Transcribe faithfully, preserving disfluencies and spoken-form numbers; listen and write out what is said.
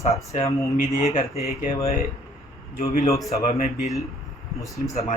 साहब से हम उम्मीद ये करते हैं कि वह जो भी लोकसभा में बिल मुस्लिम समाज।